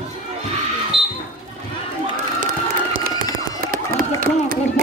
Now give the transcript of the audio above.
Basket.